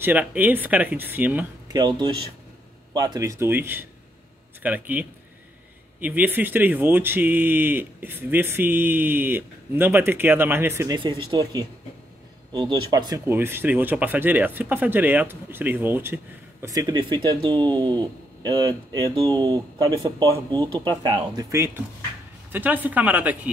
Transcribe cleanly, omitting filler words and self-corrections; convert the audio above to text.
Tirar esse cara aqui de cima, que é o 2432, esse cara aqui, e ver se os 3 volts, ver se não vai ter queda mais nesse resistor aqui, o 2451. Esses 3 volts vão passar direto. Se passar direto, os 3 volts, eu sei que o defeito é do cabeça Power Button pra cá, ó, o defeito. Se eu tirar esse camarada aqui,